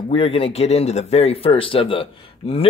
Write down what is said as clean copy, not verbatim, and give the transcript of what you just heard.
We're going to get into the very first of the